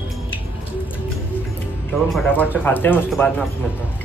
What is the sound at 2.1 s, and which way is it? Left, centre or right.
Speech, centre.